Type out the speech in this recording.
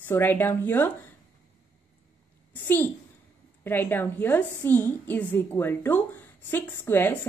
So write down here C. Write down here C is equal to 6 square.